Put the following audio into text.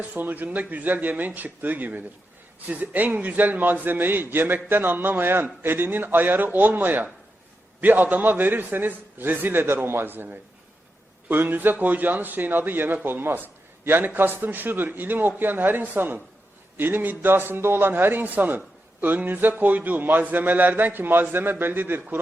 Sonucunda güzel yemeğin çıktığı gibidir. Siz en güzel malzemeyi yemekten anlamayan, elinin ayarı olmayan bir adama verirseniz rezil eder o malzemeyi. Önünüze koyacağınız şeyin adı yemek olmaz. Yani kastım şudur, ilim okuyan her insanın, ilim iddiasında olan her insanın önünüze koyduğu malzemelerden ki malzeme bellidir.